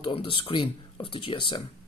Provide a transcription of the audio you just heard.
On the screen of the GSM.